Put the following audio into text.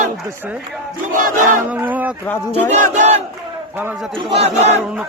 উদ্দেশ্যে রাজু ভাই, বাংলাদেশ জাতীয়তাবাদী যুব দলের অন্যতম।